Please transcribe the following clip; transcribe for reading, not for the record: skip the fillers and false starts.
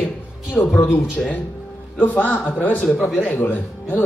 Chi lo produce lo fa attraverso le proprie regole. E allora